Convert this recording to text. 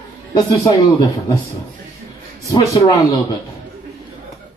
Let's do something a little different. Let's switch it around a little bit.